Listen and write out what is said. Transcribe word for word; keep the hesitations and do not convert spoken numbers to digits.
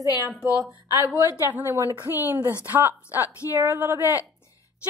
Example, I would definitely want to clean the tops up here a little bit.